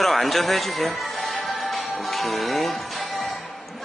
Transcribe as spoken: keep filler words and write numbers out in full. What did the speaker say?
앉아서 해주세요. 오케이.